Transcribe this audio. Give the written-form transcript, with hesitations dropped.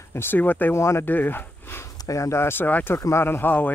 and see what they want to do. And so I took them out in the hallway.